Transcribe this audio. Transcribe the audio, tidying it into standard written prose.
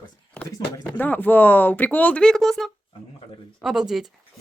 Це письмо, так. Да, вау, прикол, диви, як класно. А ну, Макар, дай подивись. Обалдеть.